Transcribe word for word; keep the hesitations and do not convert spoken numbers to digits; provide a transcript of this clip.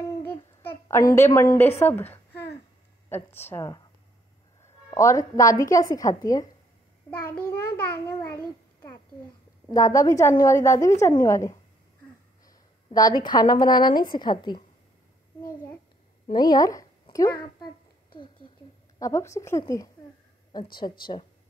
अंडे मंडे सब। हाँ। अच्छा, और दादी क्या सिखाती है? दादी ना दाने वाली सिखाती है। दादा भी जानने वाली, दादी भी जानने वाली। हाँ। दादी खाना बनाना नहीं सिखाती? नहीं यार। नहीं यार, क्यों? आप आप आप सीख लेती? हाँ। अच्छा अच्छा।